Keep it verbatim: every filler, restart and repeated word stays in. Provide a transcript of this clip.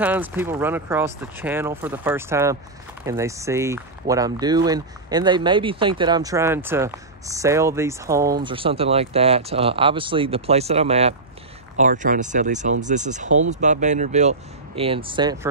Sometimes people run across the channel for the first time and they see what I'm doing and they maybe think that I'm trying to sell these homes or something like that. Uh, obviously, the place that I'm at are trying to sell these homes. This is Homes by Vanderbilt in Sanford.